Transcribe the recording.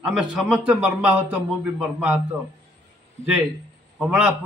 ଆମେ ସମସ୍ତେ ମର୍ମାହତ, ମୁଁ ବି ମର୍ମାହତ ଯେ କମଳା।